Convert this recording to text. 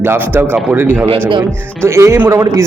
গ্লাভসটাও কাপড়েরই হবে আশা করি। তো এই মোটামুটি।